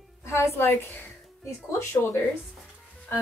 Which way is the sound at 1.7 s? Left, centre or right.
Left.